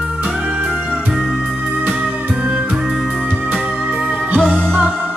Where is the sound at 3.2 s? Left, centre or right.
Right.